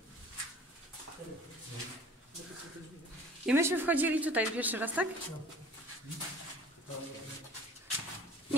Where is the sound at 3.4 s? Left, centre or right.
Centre.